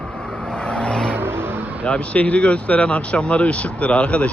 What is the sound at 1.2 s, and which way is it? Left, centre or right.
Vehicle, right.